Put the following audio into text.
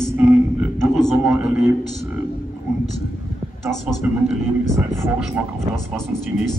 Dürresommer erlebt und das, was wir im Moment erleben, ist ein Vorgeschmack auf das, was uns die nächsten